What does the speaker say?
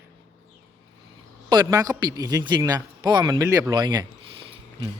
เปิดมาก็ปิดอีกจริง ๆ นะ เพราะว่ามันไม่เรียบร้อยไง